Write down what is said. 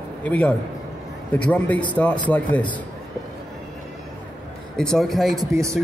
Here we go. The drum beat starts like this. It's okay to be a